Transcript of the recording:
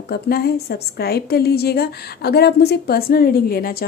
आपका अपना है, सब्सक्राइब कर लीजिएगा। अगर आप मुझसे पर्सनल रीडिंग लेना चाहते।